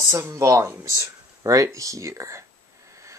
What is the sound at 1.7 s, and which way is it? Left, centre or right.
Speech, right.